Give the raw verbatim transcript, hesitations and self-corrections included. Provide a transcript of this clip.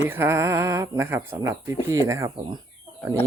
ดีครับนะครับสำหรับพี่ๆนะครับผมตอนนี้